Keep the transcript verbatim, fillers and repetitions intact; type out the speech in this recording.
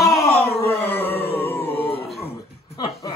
Tomorrow.